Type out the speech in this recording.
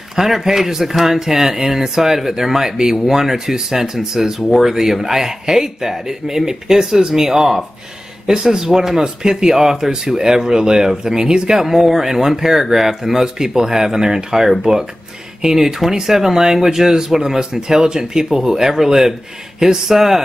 100 pages of content, and inside of it there might be one or two sentences worthy of it. I hate that. It pisses me off. This is one of the most pithy authors who ever lived. I mean, he's got more in one paragraph than most people have in their entire book. He knew 27 languages, one of the most intelligent people who ever lived. His son